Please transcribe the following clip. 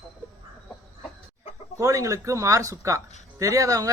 கோழிங்களுக்கு மார் சுக்கா தெரியாதவங்க.